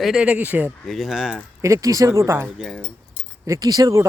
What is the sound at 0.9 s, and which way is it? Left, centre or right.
Speech, centre.